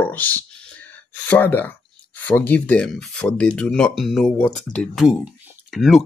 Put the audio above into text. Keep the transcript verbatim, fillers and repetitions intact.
Cross. Father, forgive them, for they do not know what they do. Luke.